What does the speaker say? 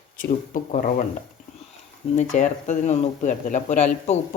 ഇച്ചിരി ഉപ്പ് കുറവുണ്ട്. ഇന്ന് ചേർത്തതിനൊന്നും ഉപ്പ് ചേർത്തില്ല. അപ്പോൾ ഒരല്പം ഉപ്പ്.